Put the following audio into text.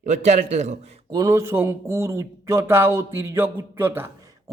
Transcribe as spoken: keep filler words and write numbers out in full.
এবার চারেরটা দেখো, কোনো শঙ্কুর উচ্চতা ও তির্যক উচ্চতা।